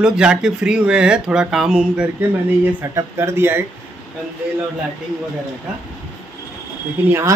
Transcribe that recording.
लोग जाके फ्री हुए हैं, थोड़ा काम वाम करके मैंने ये सेटअप कर दिया है कंदेल और लाइटिंग वगैरह का। लेकिन यहाँ।